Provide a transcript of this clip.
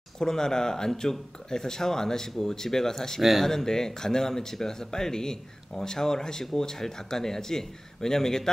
코로나라 안쪽에서 샤워 안 하시고 집에 가서 하시기도 하는데 가능하면 집에 가서 빨리 샤워를 하시고 잘 닦아내야지. 왜냐면 이게.